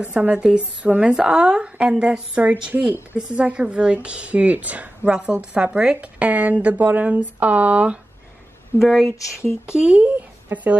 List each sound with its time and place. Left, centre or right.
0.0 s a woman's voice: centre
8.7 s speech: centre
9.4 s speech: left
9.8 s speech: centre